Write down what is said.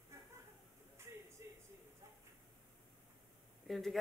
Sì, sì, sì, ciao.